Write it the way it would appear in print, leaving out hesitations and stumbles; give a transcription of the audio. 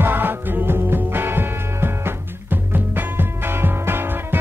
Paco.